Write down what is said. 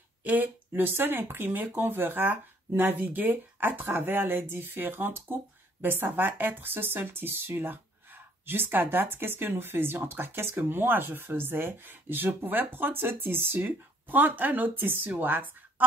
Et le seul imprimé qu'on verra naviguer à travers les différentes coupes, ben, ça va être ce seul tissu-là. Jusqu'à date, qu'est-ce que nous faisions? En tout cas, qu'est-ce que moi je faisais? Je pouvais prendre ce tissu, prendre un autre tissu wax,